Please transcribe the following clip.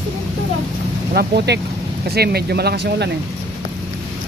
Walang putik. Kasi medyo malakas yung ulan eh.